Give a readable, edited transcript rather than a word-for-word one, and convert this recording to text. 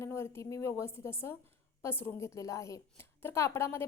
वरती मी व्यवस्थित असं पसरून घेतलेलं आहे. तर कापडामध्ये.